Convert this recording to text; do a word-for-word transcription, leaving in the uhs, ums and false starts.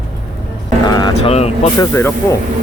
아, 저는 버스에서 내렸고.